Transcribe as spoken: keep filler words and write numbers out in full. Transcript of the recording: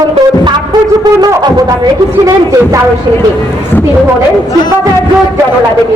তাৎপর্যপূর্ণ অবদান রেখেছিলেন যে চারুশিল্পী, তিনি হলেন শিল্পাচার্য জয়নুল আবেদীন।